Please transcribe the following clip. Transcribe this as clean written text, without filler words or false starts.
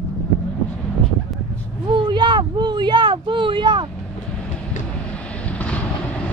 Wuja, wuja, wuja!